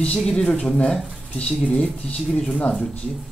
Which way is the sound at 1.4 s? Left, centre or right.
Left.